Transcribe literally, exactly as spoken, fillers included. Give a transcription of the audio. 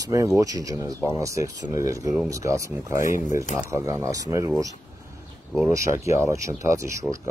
Էին ոչինչ, այնպես բանաստեղծություններ էր գրում, զգացմունքային, մեր նախագահն ասում էր, որ որոշակի առաջընթաց ինչ-որ կա։